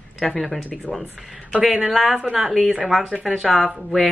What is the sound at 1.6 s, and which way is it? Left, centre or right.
A woman's voice, centre.